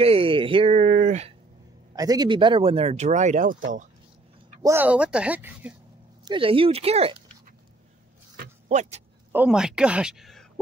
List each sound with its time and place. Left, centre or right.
0.0 s a sound: right
2.0 s speech: centre; by 3.6 s right
4.6 s speech: centre
6.2 s speech: right
8.6 s speech: right
9.3 s speech: centre